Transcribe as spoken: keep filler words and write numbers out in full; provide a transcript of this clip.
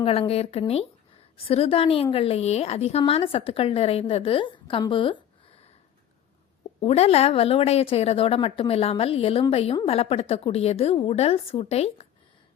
அங்கையற்கண்ணி. சிறுதானியங்கள்லேயே அதிகமான சத்துக்கள் நிறைந்தது கம்பு. உடலை வலுவடைய செய்கிறதோடு மட்டும் இல்லாமல் எலும்பையும் பலப்படுத்தக்கூடியது. உடல் சூட்டை.